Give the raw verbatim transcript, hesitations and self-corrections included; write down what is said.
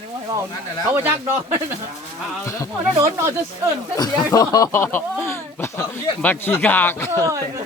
เขาบ่จักดอก เอาโดนเอาจะเอิ้นจะเสีย บักขี้กาก โอ้ย.